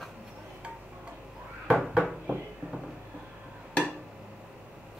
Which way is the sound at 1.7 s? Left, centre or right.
Centre.